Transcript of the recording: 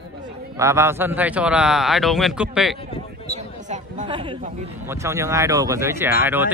Và vào sân thay cho là idol Nguyên Coupe, một trong những idol của giới trẻ, idol.